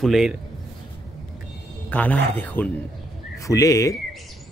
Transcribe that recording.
ফুলের কালার দেখুন, ফুলের।